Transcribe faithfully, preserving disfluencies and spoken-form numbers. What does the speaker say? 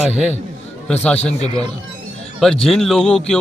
है प्रशासन के द्वारा, पर जिन लोगों के।